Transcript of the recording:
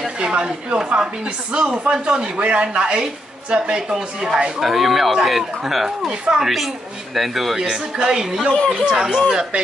对吗？你不用放冰，你15分钟你回来拿，哎，这杯东西还 You melt again. 你放冰 Then do 也 again. 是可以，你用平常时的杯。